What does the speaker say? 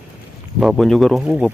Babon juga, bro.